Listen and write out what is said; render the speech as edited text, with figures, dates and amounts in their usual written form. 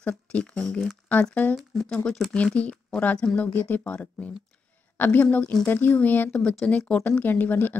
सब ठीक होंगे। आजकल बच्चों को छुट्टियां थी और आज हम लोग गए थे पार्क में। अभी हम लोग इंटर ही हुए हैं तो बच्चों ने कॉटन कैंडी वाले।